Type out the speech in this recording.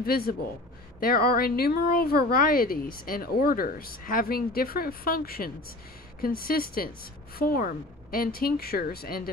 Visible. There are innumerable varieties and orders, having different functions, consistence, form, and tinctures and